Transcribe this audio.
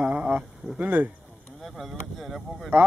Lele.